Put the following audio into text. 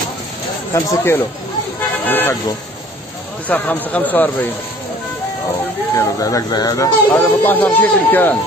5 كيلو. قد حقه؟ 9 في 5 45. كيلو زي هذاك زي هذا؟ هذا ب 12 شيكل كان.